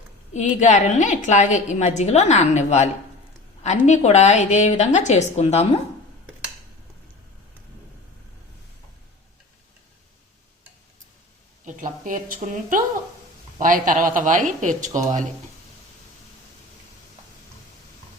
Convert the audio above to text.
ఈ గారెల్ని ఇట్లాగే ఈ మజ్జిగలో నాననివ్వాలి. అన్నీ కూడా ఇదే విధంగా చేసుకుందాము. ఇట్లా పేర్చుకుంటూ వాయి తర్వాత వాయి పేర్చుకోవాలి.